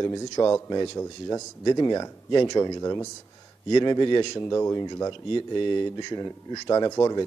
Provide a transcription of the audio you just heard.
Çoğaltmaya çalışacağız. Dedim ya, genç oyuncularımız, 21 yaşında oyuncular, düşünün 3 tane forvet.